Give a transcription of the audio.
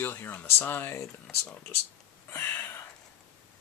Here on the side, and so I'll just.